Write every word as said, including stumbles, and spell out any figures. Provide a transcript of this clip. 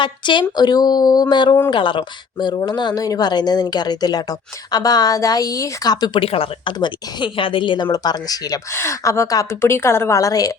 പച്ചയും ഒരു മെറൂൺ കളറും. മെറൂണെന്നാണോ ഇനി പറയുന്നത് എനിക്കറിയത്തില്ല കേട്ടോ. അപ്പോൾ അതാ ഈ കാപ്പിപ്പൊടി കളറ്, അത് മതി, അതല്ലേ നമ്മൾ പറഞ്ഞ ശീലം. അപ്പോൾ കാപ്പിപ്പൊടി കളർ വളരെ.